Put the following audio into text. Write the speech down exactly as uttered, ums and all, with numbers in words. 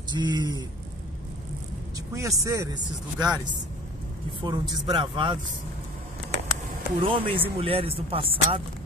De, de conhecer esses lugares que foram desbravados por homens e mulheres do passado.